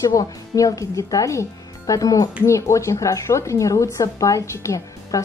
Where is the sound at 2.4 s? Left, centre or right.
Left.